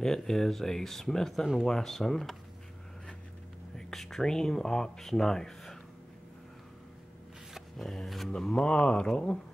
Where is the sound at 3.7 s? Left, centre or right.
Centre.